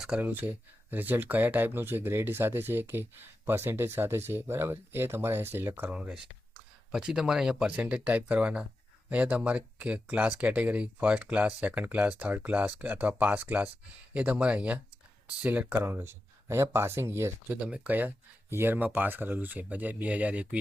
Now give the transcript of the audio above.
કરેલું છે, રિઝલ્ટ કયા ટાઈપનું છે, ગ્રેડ સાથે છે કે પર્સન્ટેજ સાથે છે, બરાબર? એ તમારે અહીંયા સિલેક્ટ કરવાનું રહેશે. પછી તમારે અહીંયા પર્સન્ટેજ ટાઈપ કરવાના. અહીંયા તમારે class category, first class, second class, third class અથવા પાસ ક્લાસ, એ તમારે અહીંયા સિલેક્ટ કરવાનું રહેશે. અહીંયા પાસિંગ યર, જો તમે કયા યરમાં પાસ કરેલું છે, 2021.